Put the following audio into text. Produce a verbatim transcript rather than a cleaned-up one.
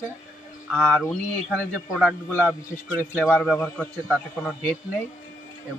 আর উনি এখানে যে প্রোডাক্টগুলো, বিশেষ করে ফ্লেভার ব্যবহার করছে, তাতে কোনো ডেট নেই।